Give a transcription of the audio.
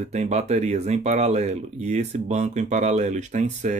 Tem baterias em paralelo e esse banco em paralelo está em série.